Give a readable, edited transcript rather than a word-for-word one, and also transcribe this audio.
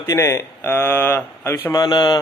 वतीने आयुष्यमान.